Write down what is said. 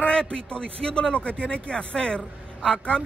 Repito, diciéndole lo que tiene que hacer a cambio.